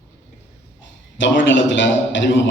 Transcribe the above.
தமிழ் நிலத்தில் அறிமுகம்.